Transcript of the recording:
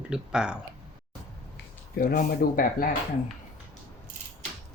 หรือเปล่า เดี๋ยวเรามาดูแบบแรกกัน